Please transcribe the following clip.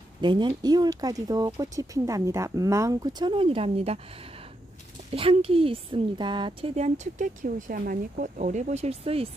내년 2월까지도 꽃이 핀답니다. 19,000원이랍니다. 향기 있습니다. 최대한 춥게 키우셔야만이 꽃 오래 보실 수 있습니다.